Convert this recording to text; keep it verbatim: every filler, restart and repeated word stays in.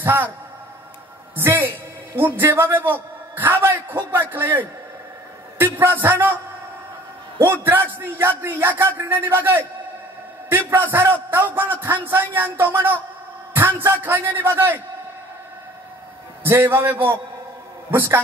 Sir যে যেভাবে বক খাবাই খুকবাই খালাই তিপ্রাসানো ও drugs ni yakni yakak rinani bagai tiprasaro tau kono thansa yang tomano thansa khlainani bagai যেভাবে বক। বুসকাং।